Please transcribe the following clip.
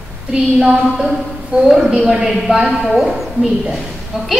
304 divided by 4 meter. Okay.